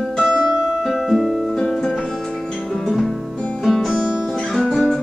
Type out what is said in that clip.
(no speech)